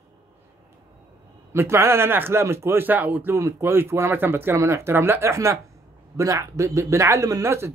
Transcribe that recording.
مش معناه ان أنا أخلاق مش كويسة أو اسلوبي مش كويس وأنا مثلا بتكلم عن احترام، لا، إحنا بنعلم الناس.